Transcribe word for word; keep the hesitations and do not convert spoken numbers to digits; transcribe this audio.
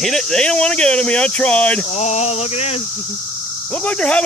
He didn't, they don't want to go to me. I tried. Oh, look at this. Look like they're having.